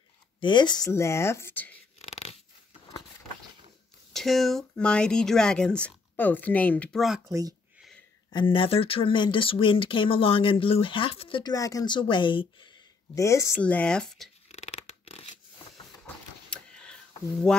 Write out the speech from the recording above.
This left two mighty dragons, both named Broccoli. Another tremendous wind came along and blew half the dragons away. This left